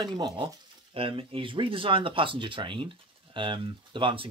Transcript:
Anymore, he's redesigned the passenger train, the Vanson.